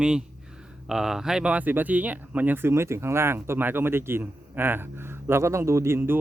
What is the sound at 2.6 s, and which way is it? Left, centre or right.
Speech, right.